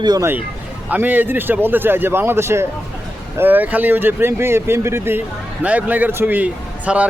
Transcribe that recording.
ছবিও নাই। আমি এই জিনিসটা বলতে চাই যে বাংলাদেশে খালি ওই যে প্রেম প্রীতি নায়ক নায়িকার ছবি ছাড়া।